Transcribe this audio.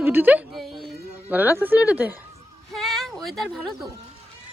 ভিডিওতে ভালো লাগতেছে ভিডিওতে? হ্যাঁ, ওয়েদার ভালো তো।